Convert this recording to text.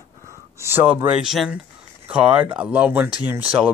Celebration card. I love when teams celebrate.